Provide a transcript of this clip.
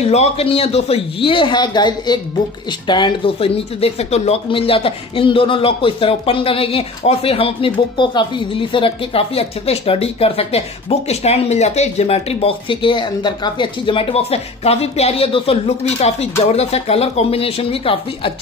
Lock नहीं है दोस्तों। ये है गाइस एक बुक स्टैंड दोस्तों, नीचे देख सकते हो लॉक मिल जाता है। इन दोनों लॉक को इस तरह ओपन करेंगे और फिर हम अपनी बुक को काफी इजीली से रख के काफी अच्छे से स्टडी कर सकते हैं। बुक स्टैंड मिल जाते हैं ज्योमेट्री बॉक्स के अंदर, काफी अच्छी ज्योमेट्री बॉक्स है, काफी प्यारी है दोस्तों, लुक भी काफी जबरदस्त है, कलर कॉम्बिनेशन भी काफी अच्छा।